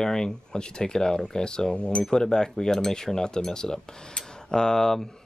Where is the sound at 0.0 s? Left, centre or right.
Centre.